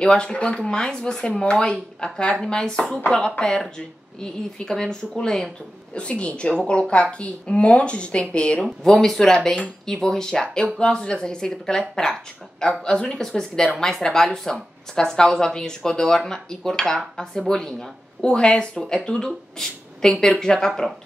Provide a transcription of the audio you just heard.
Eu acho que quanto mais você moe a carne, mais suco ela perde e fica menos suculento. É o seguinte, eu vou colocar aqui um monte de tempero, vou misturar bem e vou rechear. Eu gosto dessa receita porque ela é prática. As únicas coisas que deram mais trabalho são descascar os ovinhos de codorna e cortar a cebolinha. O resto é tudo tempero que já tá pronto.